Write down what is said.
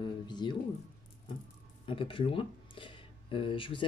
Vidéo, hein, un peu plus loin. Je vous